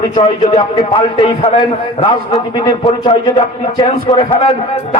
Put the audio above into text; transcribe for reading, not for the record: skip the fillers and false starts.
পরিচয় যদি আপনি পাল্টেই ফেলেন, রাজনীতিবিদের পরিচয় যদি আপনি চেঞ্জ করে ফেলেন।